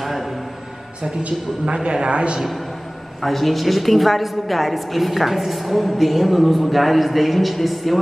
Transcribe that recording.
Sabe? Só que, tipo, na garagem, a gente, tipo, Ele tem vários lugares pra ficar. Ele fica se escondendo nos lugares, daí a gente desceu.